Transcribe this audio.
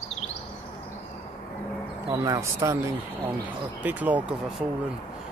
I'm now standing on a big log of a fallen